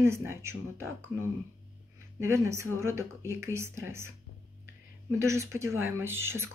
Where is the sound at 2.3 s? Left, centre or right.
Centre.